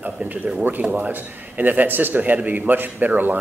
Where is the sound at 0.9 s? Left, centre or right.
Right.